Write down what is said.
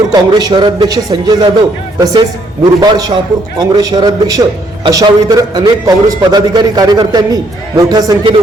काँग्रेस शहराध्यक्ष संजय जाधव तसेच मुरबाड शहापूर काँग्रेस शहराध्यक्ष अशा इतर अनेक काँग्रेस पदाधिकारी कार्यकर्त्यांनी मोठ्या संख्येने.